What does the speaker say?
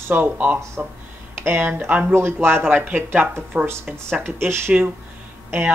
So awesome. And I'm really glad that I picked up the first and second issue. And